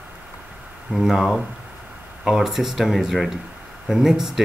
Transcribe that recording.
Now our system is ready. The next